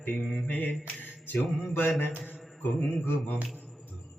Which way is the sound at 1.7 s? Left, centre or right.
Left.